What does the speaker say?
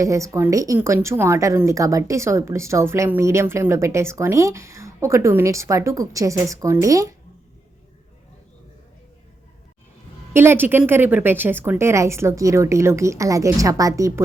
చేసేసుకోండి. ఇంకొంచెం వాటర్ ఉంది కాబట్టి సో ఇప్పుడు stove flame medium ఫ్లేమ్లో పెట్టేసుకొని ఒక 2 మినిట్స్ పాటు కుక్ చేసేసుకోండి. ఇలా chicken curry prepare చేసుకుంటే రైస్లోకి, రోటీలోకి, అలాగే చపాతీ,